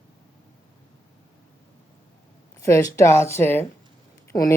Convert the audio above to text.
পেজটা আছে, উনি।